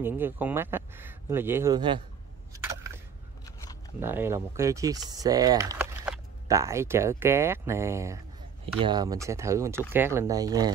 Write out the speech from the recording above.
Những cái con mắt á, rất là dễ thương ha. Đây là một cái chiếc xe tải chở cát nè. Giờ mình sẽ thử mình xúc cát lên đây nha.